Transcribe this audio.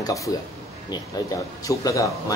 กับเฝือกเนี่ยเราจะชุบแล้วก็มา